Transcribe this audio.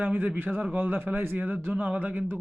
আমি যে 20,000 গলদা ফেলাইছি এদের জন্য আলাদা কিন্তু।